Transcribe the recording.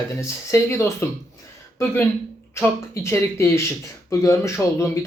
Geldiniz. Sevgili dostum, bugün çok içerik değişik. Bu görmüş olduğum bir